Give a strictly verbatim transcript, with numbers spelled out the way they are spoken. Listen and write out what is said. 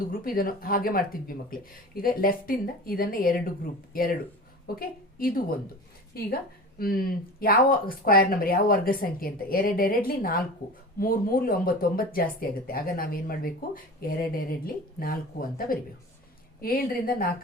Group ಇದನ್ನು ಹಾಗೆ ಮಾಡ್ತಿದ್ವಿ ಮಕ್ಕಳೇ. ಈಗ ಲೆಫ್ಟಿಂದ ಇದನ್ನು ಎರಡು ಗ್ರೂಪ್, ಎರಡು. ಓಕೆ, ಇದು ಒಂದು. ಈಗ ಮ್, ಯಾವ ಸ್ಕ್ವೇರ್ ನಂಬರ್, ಯಾವ ವರ್ಗ ಸಂಖ್ಯೆ ಅಂತ. ಎರಡೆರಡ್ಲಿ ನಾಲ್ಕು, ಮೂರು ಮೂರ್ಲಿ ಒಂಬತ್ತು, ಒಂಬತ್ತು ಜಾಸ್ತಿ ಆಗುತ್ತೆ. ಆಗ ನಾವೇನು ಮಾಡಬೇಕು? ಎರಡೆರಡ್ಲಿ ನಾಲ್ಕು ಅಂತ ಬರಿಬೇಕು. ಏಳರಿಂದ ನಾಲ್ಕು.